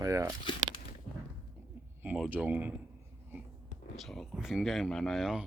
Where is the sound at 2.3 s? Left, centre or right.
Right.